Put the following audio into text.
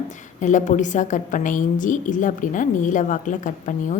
நல்லா பொடிசாக கட் பண்ண இஞ்சி, இல்லை அப்படின்னா நீல வாக்கில் கட் பண்ணியும்.